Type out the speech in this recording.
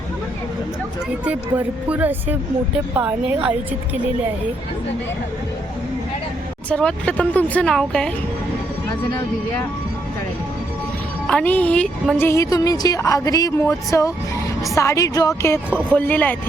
इथे भरपूर असे मोठे पाळणे आयोजित केलेले आहे. सर्वात प्रथम तुमचं नाव काय? माझं नाव दिव्या तळेले. आणि ही म्हणजे ही तुम्ही जी आगरी महोत्सव साडी ड्रॉ खोललेला आहे.